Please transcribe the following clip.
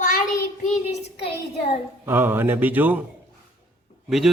પાણી ફિનિશ કરી જાય. હા, અને બીજું? બીજું?